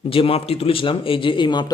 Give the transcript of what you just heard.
যে মাপটি তুলেছিলাম, এই যে এই মাপটা।